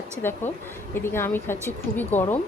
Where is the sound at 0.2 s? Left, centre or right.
Centre.